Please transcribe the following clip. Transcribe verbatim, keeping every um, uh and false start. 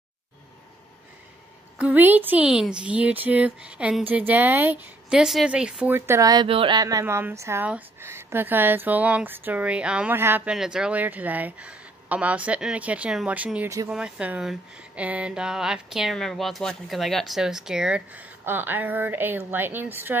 Greetings, YouTube, and today this is a fort that I built at my mom's house because, well, long story, um, what happened is earlier today, um, I was sitting in the kitchen watching YouTube on my phone, and uh, I can't remember what I was watching because I got so scared. Uh, I heard a lightning strike.